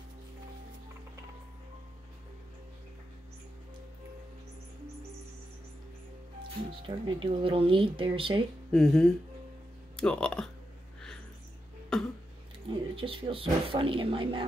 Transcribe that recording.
I'm starting to do a little knead there, see? Mm-hmm. Oh. It just feels so funny in my mouth.